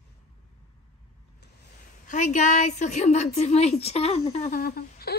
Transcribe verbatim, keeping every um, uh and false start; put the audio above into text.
Hi guys! Welcome back to my channel.